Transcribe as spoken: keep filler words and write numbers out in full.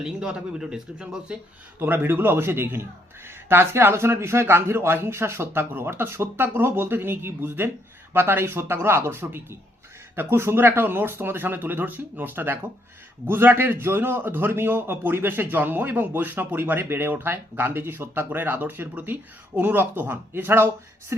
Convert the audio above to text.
Link দেওয়া থাকবে video description বক্সে, তোমরা ভিডিওগুলো অবশ্যই দেখে নিও। তা আজকের আলোচনার বিষয় গান্ধীর অহিংসা সত্যাগ্রহ, অর্থাৎ সত্যাগ্রহ বলতে তিনি কি বুঝতেন বা তার এই সত্যাগ্রহ আদর্শটি কী। তা খুব সুন্দর একটা নোটস তোমাদের সামনে তুলে ধরছি, নোটসটা দেখো। গুজরাটের জৈন ধর্মীয় পরিবেশে জন্ম এবং বৈষ্ণব পরিবারে বেড়ে ওঠায় গান্ধীজি সত্যাগ্রহের আদর্শের প্রতি অনুরক্ত হন। এছাড়াও শ্রী